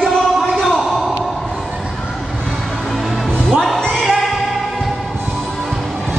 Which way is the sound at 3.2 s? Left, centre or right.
Centre.